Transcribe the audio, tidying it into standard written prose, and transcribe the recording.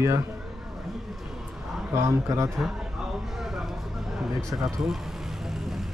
काम करत हे, देख सकत हो।